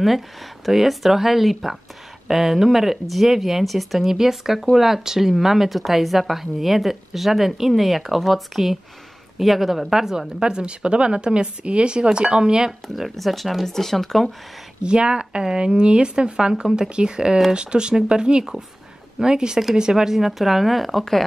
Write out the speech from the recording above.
To jest trochę lipa. Numer 9 jest to niebieska kula, czyli mamy tutaj zapach nie żaden inny jak owocki jagodowe. Bardzo ładny, bardzo mi się podoba. Natomiast jeśli chodzi o mnie, zaczynamy z dziesiątką, ja nie jestem fanką takich sztucznych barwników. No jakieś takie, wiecie, bardziej naturalne, ok,